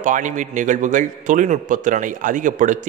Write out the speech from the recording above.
பாலிமீட் நிகழ்வுகள் தொழில்நுட்ப திறனை அதிகப்படுத்தி.